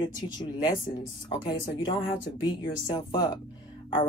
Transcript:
To teach you lessons, okay? So you don't have to beat yourself up, all